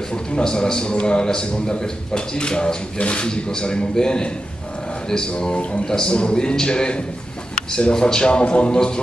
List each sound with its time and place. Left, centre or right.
0.4 s a man's voice: centre
5.6 s speech: left
5.9 s a man's voice: left